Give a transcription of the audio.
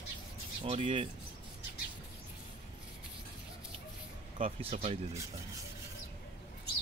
और ये काफ़ी सफाई दे देता है।